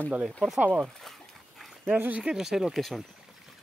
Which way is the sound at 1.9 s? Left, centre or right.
Right.